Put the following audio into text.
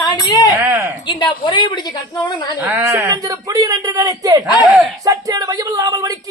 நானே, இந்த உரையை பிடிச்சு கட்டினவனும் நானே. சின்னஞ்சிறு பொடியன் என்று நினைத்தேன். சற்றேடு பயமில்லாமல் வடிக்கு.